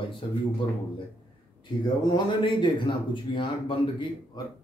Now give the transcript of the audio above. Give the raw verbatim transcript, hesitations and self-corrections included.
भाई सभी ऊपर बोल रहे, ठीक है। उन्होंने नहीं देखना कुछ भी, आंख बंद की और।